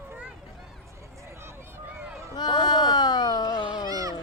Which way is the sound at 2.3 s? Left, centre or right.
Left.